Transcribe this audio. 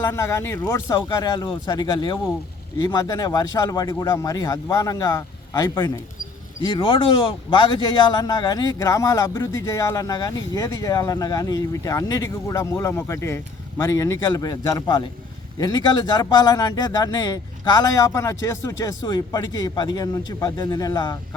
అన్నా కానీ రోడ్ సౌకర్యాలు సరిగా లేవు. ఈ మధ్యనే వర్షాలు పడి కూడా మరీ అధ్వానంగా అయిపోయినాయి. ఈ రోడ్డు బాగా చేయాలన్నా కానీ, గ్రామాల అభివృద్ధి చేయాలన్నా కానీ, ఏది చేయాలన్నా కానీ వీటి అన్నిటికీ కూడా మూలం ఒకటే, మరి ఎన్నికలు జరపాలి. ఎన్నికలు జరపాలని అంటే దాన్ని కాలయాపన చేస్తూ చేస్తూ ఇప్పటికీ 15 నుంచి 18 నెలల.